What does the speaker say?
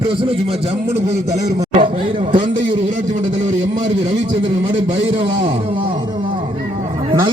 சும்மா ஜம்முன்னு போது தலைவர் தொண்டையூர் ஊராட்சி மன்ற தலைவர் MRV Ravichandran மாடு பைரவா.